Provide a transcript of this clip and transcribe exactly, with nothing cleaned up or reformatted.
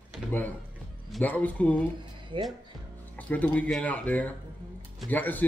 But that was cool. Yep. Spent the weekend out there. Mm-hmm. Got to see.